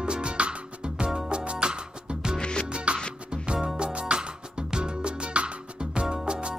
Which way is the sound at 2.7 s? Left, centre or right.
Right.